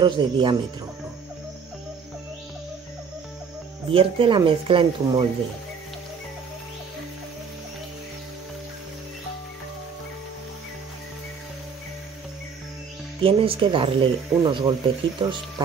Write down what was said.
De diámetro. Vierte la mezcla en tu molde. Tienes que darle unos golpecitos.